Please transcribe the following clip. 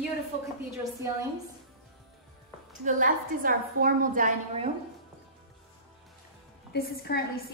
Beautiful cathedral ceilings. To the left is our formal dining room. This is currently